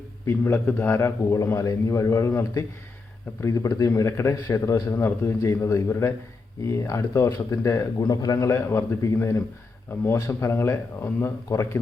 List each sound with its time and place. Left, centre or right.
0.3 s a man's voice: left
8.4 s a man's voice: left